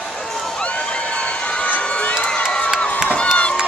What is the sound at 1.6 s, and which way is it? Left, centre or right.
Crowd, left.